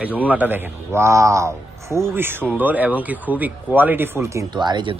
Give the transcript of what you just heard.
এই যে ওড়নাটা দেখেন, ওয়াও, খুবই সুন্দর এবং কি খুবই কোয়ালিটিফুল কিন্তু। আর এই যে।